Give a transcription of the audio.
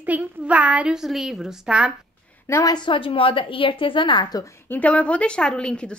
Tem vários livros, tá? Não é só de moda e artesanato. Então, eu vou deixar o link do